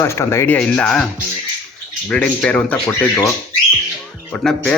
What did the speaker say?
ಅಷ್ಟೊಂದು ಐಡಿಯಾ ಇಲ್ಲ. ಬ್ರೀಡಿಂಗ್ ಪೇರು ಅಂತ ಕೊಟ್ಟಿದ್ರು. ಒಟ್ಟಿನ ಪೇರ್.